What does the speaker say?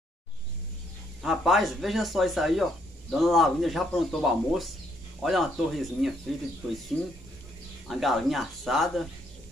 Rapaz, veja só isso aí, ó. Dona Laurinda já aprontou o almoço. Olha uma torresminha frita de toicinho. Uma galinha assada.